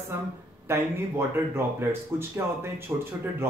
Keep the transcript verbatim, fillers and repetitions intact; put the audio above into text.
Some tiny water droplets, कुछ क्या होते हैं, छोटे छोटे।